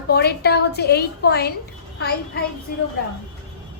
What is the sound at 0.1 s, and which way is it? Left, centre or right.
A woman's voice, left.